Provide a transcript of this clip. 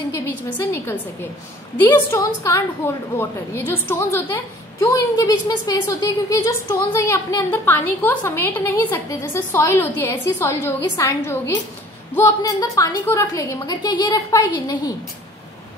इनके बीच में से निकल सके। These stones can't hold water. ये जो स्टोन्स होते हैं, क्यों इनके बीच में स्पेस होती है? क्योंकि ये जो स्टोन्स हैं ये अपने अंदर पानी को समेट नहीं सकते। जैसे सॉइल होती है, ऐसी सॉइल जो होगी, सैंड जो होगी, वो अपने अंदर पानी को रख लेगी, मगर क्या ये रख पाएगी? नहीं।